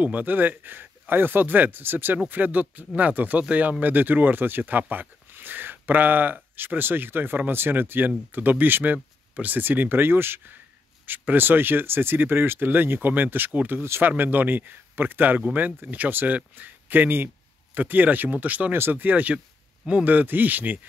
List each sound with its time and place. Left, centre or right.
0.0 s speech: right